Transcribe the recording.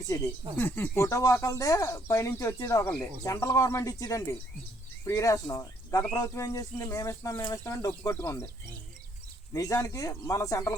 ఇది ఫోటో ఒకరిదే, పైనుంచి వచ్చేది ఒకరిదే. Central government ఇచ్చేదండి free ration. గత ప్రభుత్వం ఏం చేసింది? మేము ఇస్తున్నాం మేము ఇస్తున్నామని డప్పు కట్టుకుంది. నిజానికి మన సెంట్రల్.